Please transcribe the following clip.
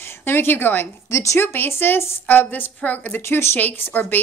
Let me keep going. The two bases of this the two shakes or